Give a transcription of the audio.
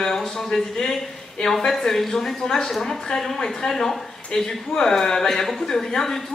On change les idées. Et en fait, une journée de tournage, c'est vraiment très long et très lent. Et du coup, il y a beaucoup de rien du tout.